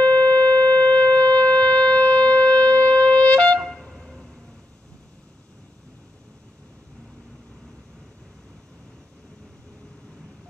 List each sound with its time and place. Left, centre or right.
0.0 s shofar: left
2.8 s wind instrument: left
3.5 s wind instrument: centre